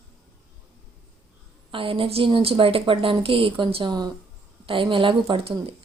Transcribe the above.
ఆ ఎనర్జీ నుంచి బయటకు పడడానికి కొంచెం టైం ఎలాగూ పడుతుంది.